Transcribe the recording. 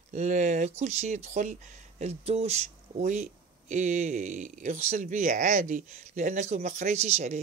كل شيء يدخل الدوش ويغسل به عادي، لأنك ما قريتيش عليه.